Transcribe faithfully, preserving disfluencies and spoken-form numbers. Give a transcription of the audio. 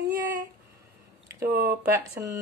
Ye. Coba.